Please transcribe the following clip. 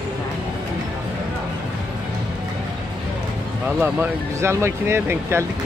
Vallahi güzel makineye denk geldik.